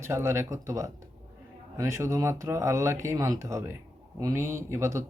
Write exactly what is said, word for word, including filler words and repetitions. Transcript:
আল্লাহর একত্ববাদ, মানে শুধুমাত্র আল্লাহকেই মানতে হবে, উনি ইবাদত।